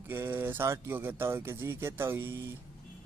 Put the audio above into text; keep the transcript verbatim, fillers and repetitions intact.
કે સાટીઓ કહેતા હોય કે જે કહેતા હોય એ.